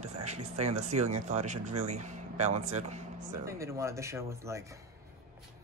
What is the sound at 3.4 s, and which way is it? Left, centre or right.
Speech, centre.